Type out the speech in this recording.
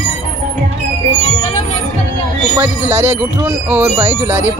फूफा जी झुला रहे हैं गुटरून और भाई झुला रही है।